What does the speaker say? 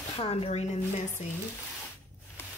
Pondering and messing.